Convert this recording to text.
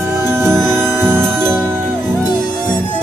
(no speech)